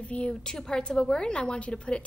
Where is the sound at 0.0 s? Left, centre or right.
Left.